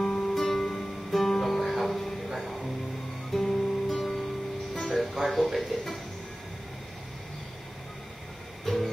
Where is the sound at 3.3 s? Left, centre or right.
Centre.